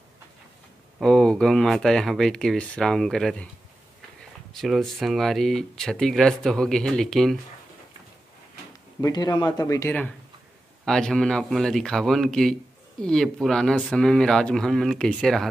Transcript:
ओ गौ माता यहाँ बैठ के विश्राम करत हे। चलो संगवारी, क्षतिग्रस्त हो गए हे, लेकिन बैठे रहा माता, बैठे रहा। आज हमन आप मन ला दिखाबोन कि ये पुराना समय में राजमहल मन कैसे रहा।